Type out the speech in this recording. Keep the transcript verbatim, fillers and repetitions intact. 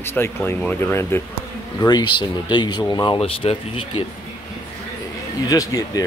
Stay clean when I get around to grease and the diesel and all this stuff. You just get, you just get dirty.